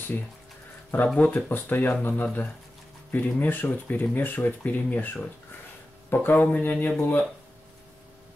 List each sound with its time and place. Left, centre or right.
0.9 s speech: centre
1.5 s speech: left
3.1 s speech: left